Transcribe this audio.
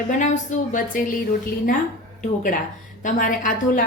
બનાવશું બચેલી રોટલીના ઢોકળા. તમારે આથો.